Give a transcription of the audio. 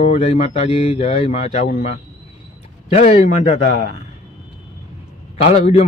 જય માતાજી, જય મા ચાઉનમાં, જય માંધાતા. કાલે વિડીયો.